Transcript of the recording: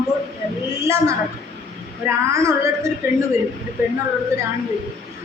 എല്ലാം നടക്കും. ഒരാണുള്ളിടത്തൊരു പെണ്ണ് വരും, ഒരു പെണ്ണുള്ളിടത്തൊരാണ് വരും.